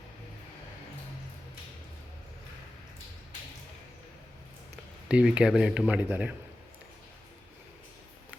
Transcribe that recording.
TV cabinet ಮಾಡಿದ್ದಾರೆ.